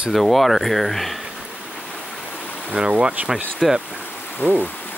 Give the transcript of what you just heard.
To the water here. I gotta watch my step. Ooh.